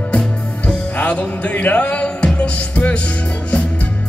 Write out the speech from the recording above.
¿A dónde irán los besos?